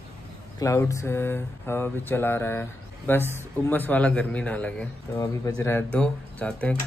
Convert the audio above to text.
Clouds है, हवा भी चला रहा है, बस उमस वाला गर्मी ना लगे। तो अभी बज रहा है 2, जाते हैं।